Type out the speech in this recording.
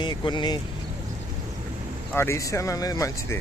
కొన్ని ఆ డిసిషన్ అనేది మంచిదే.